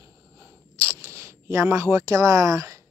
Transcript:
E amarrou aquela.